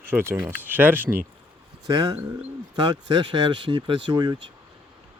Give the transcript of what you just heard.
Що це у нас? Шершні? Це, так, це шершні працюють.